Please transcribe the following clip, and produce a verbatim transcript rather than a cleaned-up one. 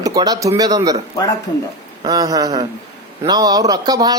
ಕೊಡ ತುಂಬ್ಯದಂದ್ರ. ಕೊಡಕ್ ತುಂಬ್ಯಾವ. ಹಾ ಹಾ ಹಾ ನಾವು ಅವ್ರ ರೊಕ್ಕ ಭಾಳ.